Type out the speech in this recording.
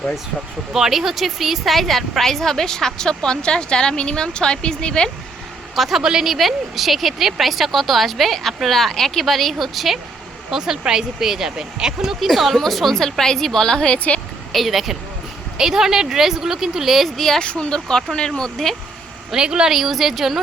Price 700। Body হচ্ছে free size আর price হবে 750। যারা মিনিমাম 6 পিস নেবেন, কথা বলে নেবেন, সেক্ষেত্রে প্রাইসটা কত আসবে আপনারা একেবারেই হচ্ছে হোলসেল প্রাইসে পেয়ে যাবেন। এখনও কিন্তু অলমোস্ট হোলসেল প্রাইসই বলা হয়েছে। এই যে দেখেন, এই ধরনের ড্রেসগুলো কিন্তু লেস দেওয়া সুন্দর কটনের মধ্যে রেগুলার ইউজের জন্য।